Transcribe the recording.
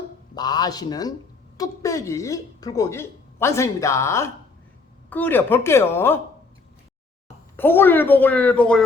맛있는 뚝배기 불고기 완성입니다. 끓여 볼게요. 보글보글보글.